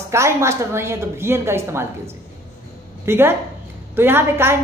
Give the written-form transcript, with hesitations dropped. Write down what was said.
KineMaster नहीं है तो VN का इस्तेमाल कीजिए, ठीक है। तो यहाँ पे काइन